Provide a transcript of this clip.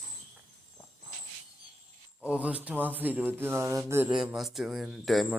August മാസം 24-ാം തീയതി വരെ മസ്റ്ററിങ്ങിന് ടൈമുണ്ട്.